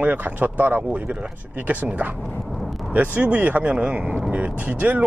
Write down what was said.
갖췄다라고 얘기를 할 수 있겠습니다. SUV 하면은 디젤로